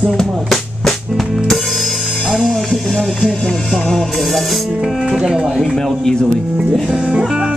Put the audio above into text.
So much. I don't want to take another chance on this song. I want to get electrocuted. We're gonna like. We melt easily. Yeah.